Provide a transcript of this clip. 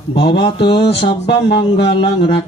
Bhavatu sabba maṅgalaṃ,